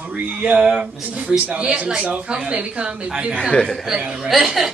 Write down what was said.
Maria, Mr. Freestyle Yeah, like himself. Come, baby, come, baby, come. I got it right.